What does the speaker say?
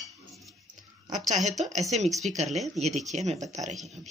आप चाहे तो ऐसे मिक्स भी कर लें। ये देखिए मैं बता रही हूँ अभी।